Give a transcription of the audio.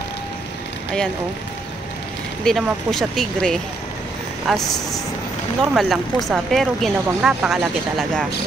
Ayan oh. Hindi naman po siya tigre. As normal lang pusa, pero ginawang napakalaki talaga.